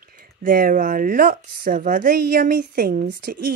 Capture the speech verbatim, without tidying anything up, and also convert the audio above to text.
There are lots of other yummy things to eat.